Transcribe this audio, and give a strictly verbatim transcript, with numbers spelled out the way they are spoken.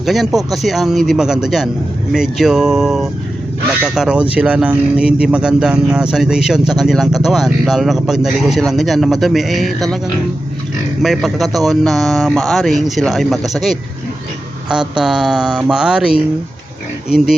Ganyan po kasi ang hindi maganda dyan. Medyo nagkakaroon sila ng hindi magandang ah, sanitation sa kanilang katawan. Lalo na kapag naligo silang ganyan na madumi, eh talagang may pagkakataon na maaring sila ay magkasakit. At ah, maaring hindi.